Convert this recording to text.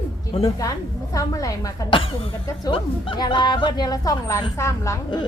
กินคือกัน มื้อเช้ามื้อแลงมากันซุ่มกันก็ซุ่ม ยาลาเบิดยาละสองลังสามลัง